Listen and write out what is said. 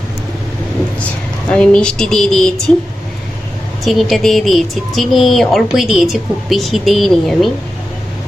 আমি মিষ্টি দিয়ে দিয়েছি, চিনিটা দিয়ে দিয়েছি, চিনি অল্পই দিয়েছি, খুব বেশি দিইনি আমি।